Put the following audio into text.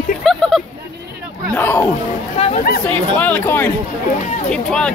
No! Save Twilicorn! Keep Twilicorn.